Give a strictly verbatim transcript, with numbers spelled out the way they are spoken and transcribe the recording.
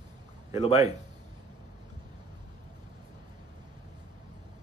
Hello, bye.